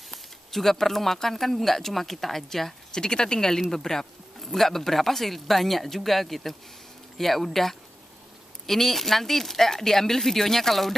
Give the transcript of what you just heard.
Juga perlu makan kan, nggak cuma kita aja. Jadi kita tinggalin beberapa, nggak beberapa sih, banyak juga gitu. Ya udah, ini nanti diambil videonya kalau udah.